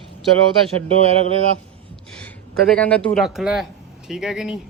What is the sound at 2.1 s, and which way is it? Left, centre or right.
Speech, centre.